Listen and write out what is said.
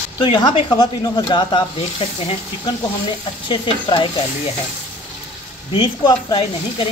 तो यहाँ पे ख़वातीन हज़रात आप देख सकते हैं चिकन को हमने अच्छे से फ्राई कर लिया है। बीफ को आप फ्राई नहीं करें।